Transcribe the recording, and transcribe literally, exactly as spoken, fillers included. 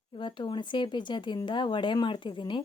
ಇವತ್ತು ಹುಣಸೆ ಬೀಜದಿಂದ ವಡೆ ಮಾಡ್ತಿದ್ದೀನಿ.